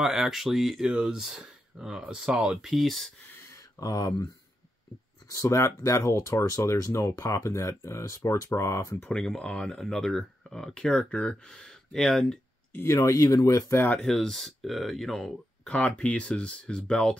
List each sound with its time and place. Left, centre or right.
0.0 s speech: centre
3.8 s speech: left
5.3 s speech: left
9.0 s speech: centre
12.8 s speech: left
14.0 s speech: centre